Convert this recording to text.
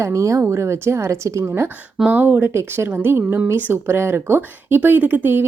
தனியாக ஊற வச்சு அரைச்சிட்டிங்கன்னா மாவோட டெக்ஸ்சர் வந்து இன்னுமே சூப்பராக இருக்கும். இப்போ இதுக்கு தேவை.